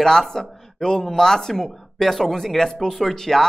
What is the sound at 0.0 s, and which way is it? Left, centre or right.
Speech, centre.